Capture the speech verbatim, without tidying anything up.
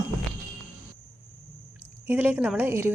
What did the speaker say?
ഇതിലേക്ക് നമ്മൾ എരിവ്.